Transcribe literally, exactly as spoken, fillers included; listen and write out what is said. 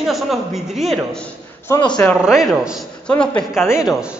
Son los vidrieros, son los herreros, son los pescaderos.